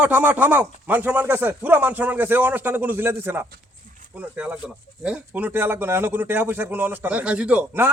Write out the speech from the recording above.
থামাও থামাও, মান সম্মান গেছে, পুরো মান সম্মান গেছে। এই অনুষ্ঠানে কোনো জিলা দিছে না, কোনো টেয়া লাগতো না। হ্যাঁ? কোনো টেয়া লাগতো না, এখন কোনো টেয়া পয়সার কোনো অনুষ্ঠান নাই। না, খাইছি তো। না।